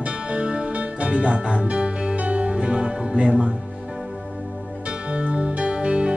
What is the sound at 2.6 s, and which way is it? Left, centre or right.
Music, centre.